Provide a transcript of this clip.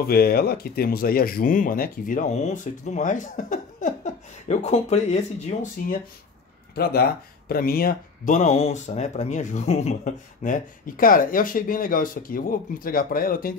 Novela, aqui temos aí a Juma, né, que vira onça e tudo mais. Eu comprei esse de oncinha para dar para minha Dona Onça, né, para minha Juma, né? E cara, eu achei bem legal isso aqui. Eu vou entregar para ela.